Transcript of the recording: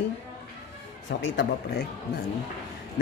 So, kita ba pre? Nan.